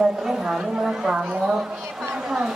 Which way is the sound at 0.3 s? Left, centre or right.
Centre.